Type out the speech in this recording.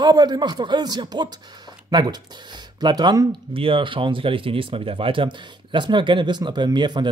Aber die macht doch alles kaputt. Na gut, bleibt dran. Wir schauen sicherlich demnächst mal wieder weiter. Lasst mich auch gerne wissen, ob ihr mehr von der